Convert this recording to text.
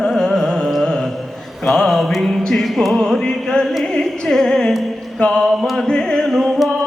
కావించి కోరికలిచ్చే కామధేనువా.